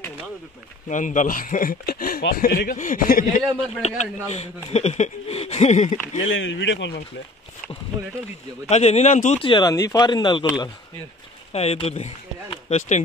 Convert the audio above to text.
ನಂದಲ್ಲ. Video call ಮಾಡ್ಲೆ. ಅದೇ ನೀನು ತೂತು ಜರ ಈ ಫಾರಿನ್ ಅಲ್ಕೊಲ್ಲ. ಎದುರ್ದೆ ವೆಸ್ಟ್.